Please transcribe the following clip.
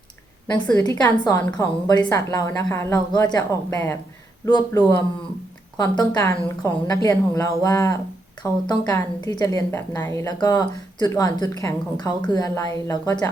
หนังสือที่การสอนของบริษัทเรานะคะ เราก็จะออกแบบรวบรวมความต้องการของนักเรียนของเราว่าเขาต้องการที่จะเรียนแบบไหน แล้วก็จุดอ่อนจุดแข็งของเขาคืออะไร เราก็จะ